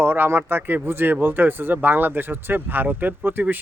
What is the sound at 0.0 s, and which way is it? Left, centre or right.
A man's voice, right.